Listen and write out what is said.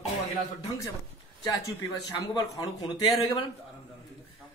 गिलास ढंग से चाय चू पी, बस शाम को बल खाणु खूणु तैयार हो गया बल।